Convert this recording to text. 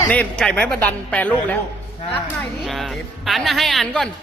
นี่ไก่ไม้ประดันแปรรูปแล้ว รับหน่อยดิ อ่านนะให้อ่านก่อน